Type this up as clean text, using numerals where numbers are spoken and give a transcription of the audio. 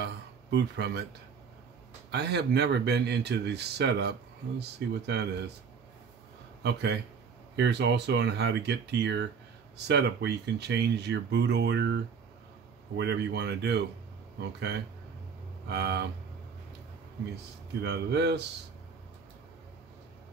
Boot from it. I have never been into the setup. Let's see what that is. Okay, here's also on how to get to your setup where you can change your boot order or whatever you want to do. Okay, let me get out of this.